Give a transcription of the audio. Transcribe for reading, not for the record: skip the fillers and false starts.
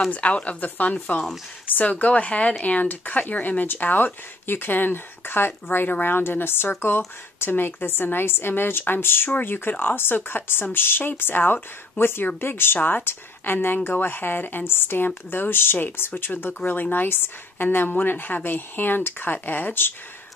Comes out of the FunFoam. So go ahead and cut your image out. You can cut right around in a circle to make this a nice image. I'm sure you could also cut some shapes out with your Big Shot and then go ahead and stamp those shapes, which would look really nice and then wouldn't have a hand cut edge.